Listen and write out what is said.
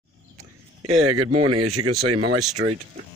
Yeah, good morning. As you can see, my street.